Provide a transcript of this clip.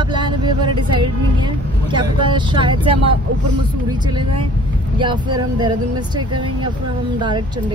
Plan अभी हमारा decide नहीं है, क्या पता शायद से हम ऊपर मसूरी चले जाएं या फिर हम देहरादून में स्टे करें या फिर हम डायरेक्ट चंडीगढ़।